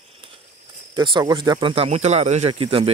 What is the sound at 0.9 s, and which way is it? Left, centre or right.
Speech, centre.